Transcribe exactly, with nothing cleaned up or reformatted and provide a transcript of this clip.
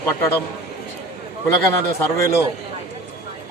పట్టడం, కులగణన సర్వేలో.